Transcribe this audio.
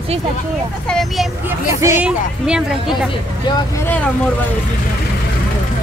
Sí, está chula. Se ve bien, bien fresquita. Sí, bien fresquita. ¿Qué va a querer, amor? Va a decir.